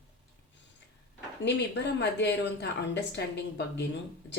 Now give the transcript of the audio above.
ನಿಮ್ಮಿಬ್ಬರ ಮಧ್ಯೆ ಇರುವಂಥ ಅಂಡರ್ಸ್ಟ್ಯಾಂಡಿಂಗ್ ಬಗ್ಗೆನೂ.